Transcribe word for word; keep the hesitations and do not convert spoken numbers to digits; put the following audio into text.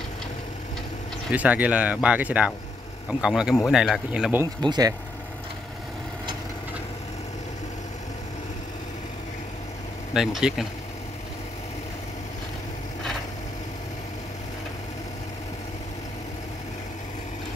Phía xa kia là ba cái xe đào, tổng cộng là cái mũi này là là bốn bốn xe. Đây một chiếc này.